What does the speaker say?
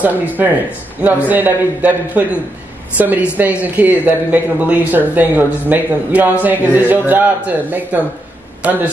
Some of these parents, you know what I'm saying, that be putting some of these things in kids that be making them believe certain things or just make them, you know what I'm saying? Because it's your job to make them understand.